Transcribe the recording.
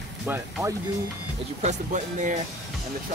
But all you do is you press the button there and the